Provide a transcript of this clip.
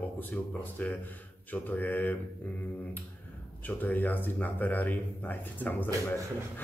Okusil proste, čo to je jazdiť na Ferrari, aj keď samozrejme.